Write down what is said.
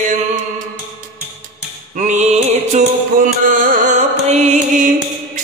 నీ చూపు నాపై.